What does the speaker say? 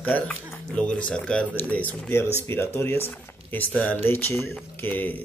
Logre sacar de sus vías respiratorias esta leche que